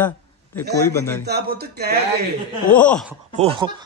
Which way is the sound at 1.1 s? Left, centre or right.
Right.